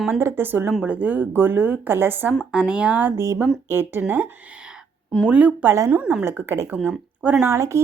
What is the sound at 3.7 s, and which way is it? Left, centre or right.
Speech, right.